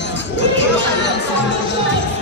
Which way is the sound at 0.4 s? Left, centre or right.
Left.